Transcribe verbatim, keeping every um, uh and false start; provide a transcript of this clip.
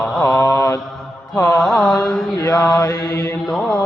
ด ทั้งใหญ่น้